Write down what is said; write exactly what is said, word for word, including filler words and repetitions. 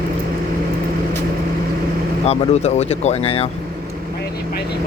เอามาดูตะโอจะเกาะยังไงเอา ไปนี่ไปนี่